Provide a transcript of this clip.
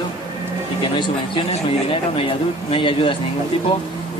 Y que no hay subvenciones, no hay dinero, no hay ayudas de ningún tipo.